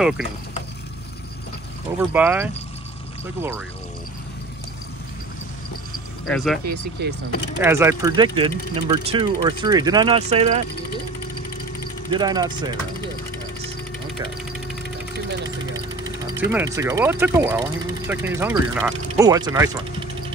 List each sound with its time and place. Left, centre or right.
2.0 s speech: centre
6.2 s speech: centre
6.6 s speech: right
7.6 s speech: centre
12.1 s speech: centre
16.3 s speech: centre